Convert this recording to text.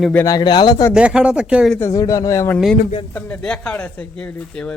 નીનુબેન આગળ હાલો તો દેખાડો તો કેવી રીતે જોડવાનું હોય. એમાં નીનુબેન તમને દેખાડે છે કેવી રીતે હોય.